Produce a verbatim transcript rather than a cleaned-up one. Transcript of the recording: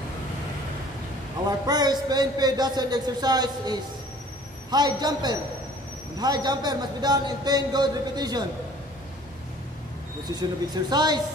Our first P N P dozen exercise is high jumper. And high jumper must be done in ten good repetition. Position of exercise.